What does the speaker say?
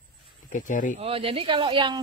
Dikeceri. Oh, jadi kalau yang